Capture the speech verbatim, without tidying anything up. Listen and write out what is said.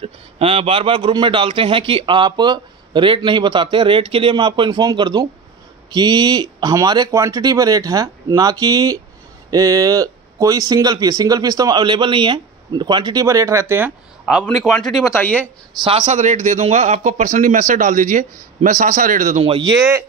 बार बार group में डालते हैं कि आप रेट नहीं बताते। रेट के लिए मैं आपको इन्फॉर्म कर दूं कि हमारे क्वांटिटी पे रेट हैं, ना कि ए, कोई single piece. Single piece तो अवेलेबल नहीं है, क्वांटिटी पर रेट रहते हैं। आप अपनी क्वांटिटी बताइए, साथ साथ रेट दे दूंगा आपको। पर्सनली मैसेज डाल दीजिए, मैं साथ साथ रेट दे दूंगा। ये।